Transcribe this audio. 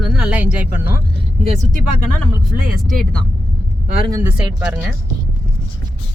வந்து நல்லா என்ஜாய் பண்ணோம். இங்கே சுற்றி பார்க்கணும்னா நம்மளுக்கு ஃபுல்லாக எஸ்டேட் தான். பாருங்க, இந்த சைட் பாருங்க.